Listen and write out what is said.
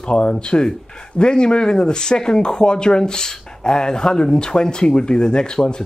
pi on 2. Then you move into the second quadrant, and 120 would be the next one, so